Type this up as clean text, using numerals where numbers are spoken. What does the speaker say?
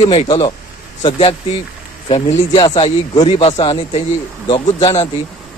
मेळटलो. सद्याक ती फॅमिली जी आसा ही गरीब आसा आनी तेजी दोगूच जाणां ती.